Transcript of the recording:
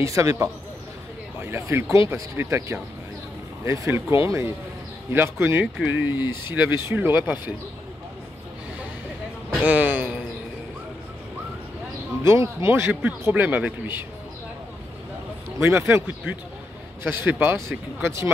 Il savait pas. Bon, il a fait le con parce qu'il est taquin. Il avait fait le con, mais il a reconnu que s'il avait su, il l'aurait pas fait. Donc moi, j'ai plus de problème avec lui. Bon, il m'a fait un coup de pute. Ça se fait pas. C'est que quand il m'a